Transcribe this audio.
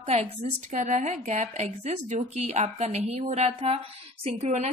आपका एग्जिस्ट कर रहा है, गैप एग्जिस्ट, जो कि आपका नहीं हो रहा था सिंक्रोनस।